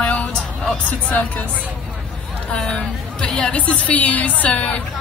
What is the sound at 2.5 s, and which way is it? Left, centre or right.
A woman's voice, centre.